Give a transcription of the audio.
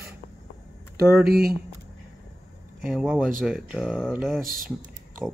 30, and what was it? Let's go.